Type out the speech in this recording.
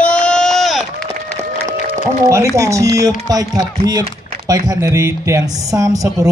បាទនេះគឺជាបេក្ខភាពបេក្ខនារីទាំង30រូប។